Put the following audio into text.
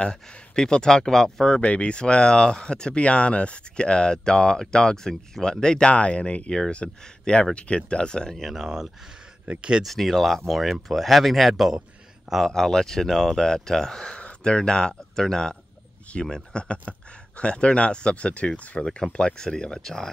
People talk about fur babies. Well, to be honest, dogs and they die in 8 years, and the average kid doesn't, you know. And the kids need a lot more input. Having had both, I'll let you know that they're not human. They're not substitutes for the complexity of a child.